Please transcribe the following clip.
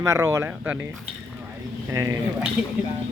มารอแล้วตอนนี้ เออ